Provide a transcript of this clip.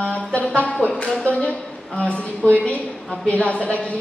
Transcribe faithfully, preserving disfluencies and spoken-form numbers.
Tertakut, contohnya uh, selipar ni habislah sekejap lagi.